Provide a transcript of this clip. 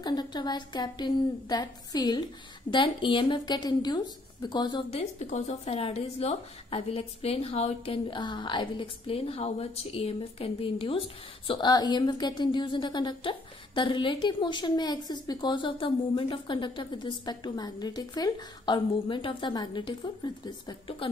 Conductor wire kept in that field, then EMF get induced because of this, because of Faraday's law. I will explain how it can, I will explain how much EMF can be induced. So EMF get induced in the conductor. The relative motion may exist because of the movement of conductor with respect to magnetic field or movement of the magnetic field with respect to